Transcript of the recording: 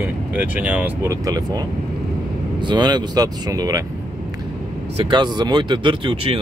Вече няма според телефона. За мен е достатъчно добре. Се казва за моите дърти очи.